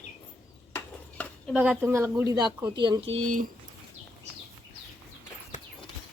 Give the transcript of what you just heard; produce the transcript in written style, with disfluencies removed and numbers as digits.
हे बघा, तुम्हाला गुढी दाखवती आमची.